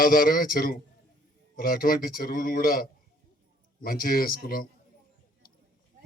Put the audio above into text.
ఆధారమే చెరువు. మరి అటువంటి చెరువును కూడా మంచిగా చేసుకున్నాం.